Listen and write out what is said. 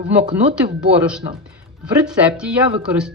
Вмокнути в борошно. В рецепті я використовую